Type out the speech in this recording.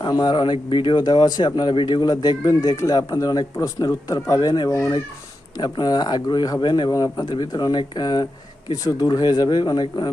আমার অনেক ভিডিও দেওয়া আছে, আপনারা ভিডিওগুলো দেখবেন, দেখলে আপনাদের অনেক প্রশ্নের উত্তর পাবেন এবং অনেক আপনারা আগ্রহী হবেন এবং আপনাদের ভিতরে অনেক কিছু দূর হয়ে যাবে, অনেক।